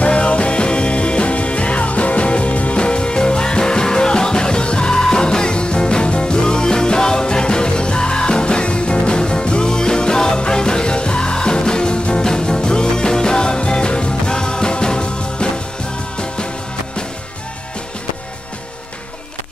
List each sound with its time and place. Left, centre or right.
0.0 s music: left